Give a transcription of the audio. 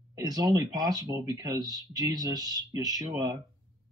Is only possible because Jesus, Yeshua,